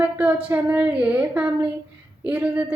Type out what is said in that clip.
Back to our channel A family. ఈరోజైతే